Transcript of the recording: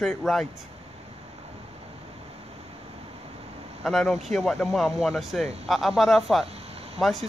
Straight right. And I don't care what the mom wanna say. A matter of fact, my sister.